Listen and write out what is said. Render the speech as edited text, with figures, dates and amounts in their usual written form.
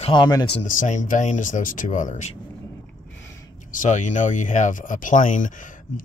Common. It's in the same vein as those two others. So you know you have a plane.